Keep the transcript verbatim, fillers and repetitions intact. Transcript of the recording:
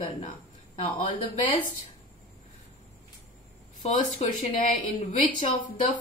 करना। Now all the best. First question है, in which of the